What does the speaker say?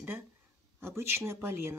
Да? Обычное полено.